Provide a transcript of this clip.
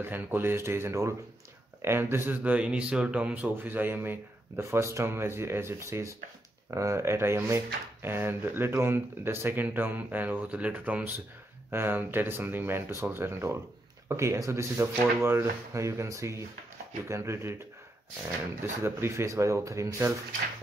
And college days and all. And this is the initial terms of his IMA, the first term as it says at IMA, and later on the second term and over the later terms, that is something meant to solve and all. Okay, and so this is the foreword, you can see, you can read it, and this is the preface by the author himself.